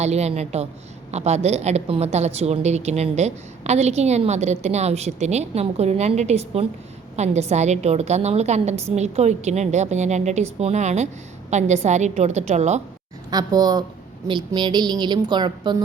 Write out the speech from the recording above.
വേണം കേട്ടോ. അപ്പോൾ അത് അടുപ്പുമ്മ തിളച്ചുകൊണ്ടിരിക്കുന്നുണ്ട്. അതിലേക്ക് ഞാൻ മധുരത്തിന് ആവശ്യത്തിന് നമുക്കൊരു 2 ടീസ്പൂൺ പഞ്ചസാര ഇട്ട് കൊടുക്കാം. നമ്മൾ കണ്ടൻസ് മിൽക്ക് ഒഴിക്കുന്നുണ്ട്. അപ്പോൾ ഞാൻ 2 ടീസ്പൂണാണ് പഞ്ചസാര ഇട്ട് കൊടുത്തിട്ടുള്ളൂ. അപ്പോൾ മിൽക്ക് മെയ്ഡ് ഇല്ലെങ്കിലും കുഴപ്പമൊന്നും.